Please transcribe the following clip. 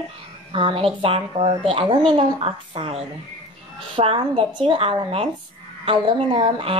An example, the aluminum oxide. From the two elements, aluminum